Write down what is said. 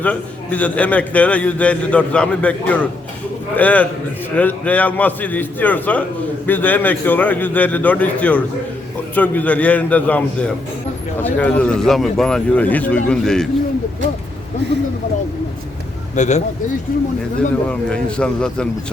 Biz de emeklilere %54 zamı bekliyoruz. Eğer Real Madrid istiyorsa biz de emekli olarak %54 istiyoruz. Çok güzel yerinde zam diyor. Asgari ücretin zamı bana göre hiç uygun değil. Neden? Nedeni var mı ya? İnsan zaten bu